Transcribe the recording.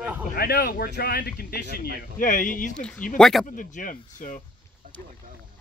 I know, we're trying to condition you. Yeah, you've been Wake up in the gym, so.